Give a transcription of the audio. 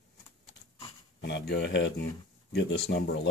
And I'd go ahead and get this number 11.